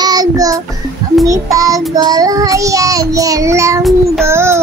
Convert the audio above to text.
গো, আমি পাগল হইয়া গেলাম গো।